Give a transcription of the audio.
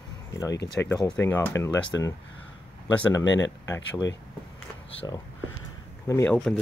You know, you can take the whole thing off in less than a minute, actually. So let me open